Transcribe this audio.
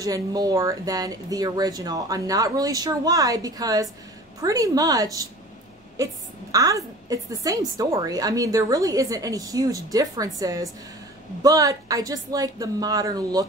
More than the original. I'm not really sure why, because pretty much it's the same story. I mean, there really isn't any huge differences, but I just like the modern look.